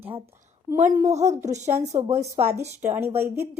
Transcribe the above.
मनमोहक दृश्यांसोबत स्वादिष्ट आणि वैविध्य.